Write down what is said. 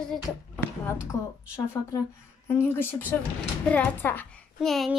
To... O matko, szafa na niego się przewraca. Nie, nie.